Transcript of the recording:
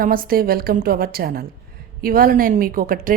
నమస్తే, welcome to our channel. ఇవాళ నేను మీకు ఒక.